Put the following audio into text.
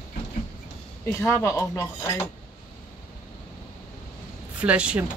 Ich habe auch noch ein Fläschchen.